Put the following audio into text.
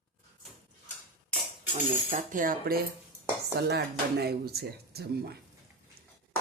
અને સાથે આપણે સલાડ બનાવ્યું છે જમવા.